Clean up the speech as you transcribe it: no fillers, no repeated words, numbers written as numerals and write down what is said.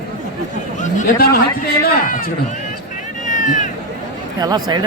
ಏ ತಮ್ಮ, ಹಚ್ಚಿದೆ ಇಲ್ಲ? ಎಲ್ಲ ಸೈಡ್.